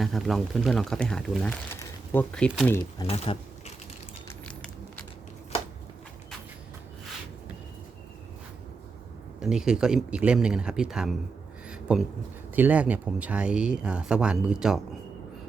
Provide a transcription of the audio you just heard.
นะครับ ลองเพื่อนๆลองเข้าไปหาดูนะ พวกคลิปหนีบนะครับ อันนี้คือก็อีกเล่มหนึ่งนะครับที่ทำ ผมที่แรกเนี่ยผมใช้สว่านมือเจาะ